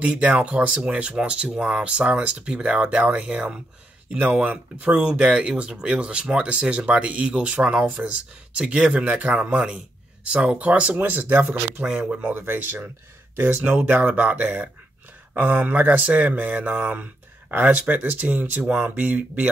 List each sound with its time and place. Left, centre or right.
0.0 s speech: right
4.2 s speech: right
11.9 s speech: centre
12.3 s speech: right
13.6 s speech: right